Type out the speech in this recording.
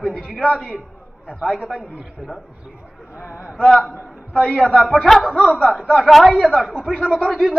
15 gradi, e tha i këtë anglisht, në? Tha ia, tha, po qa të thonë, tha, tha, ai, tha, u prish në motori dytë.